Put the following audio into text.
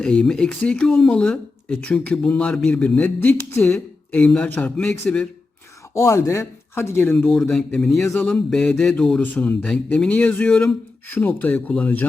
Eğimi eksi 2 olmalı. Çünkü bunlar birbirine dikti. Eğimler çarpımı eksi 1. O halde hadi gelin doğru denklemini yazalım. BD doğrusunun denklemini yazıyorum. Şu noktayı kullanacağım.